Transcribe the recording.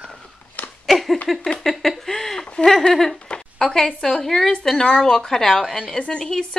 Okay, so here's the narwhal cut out, and isn't he so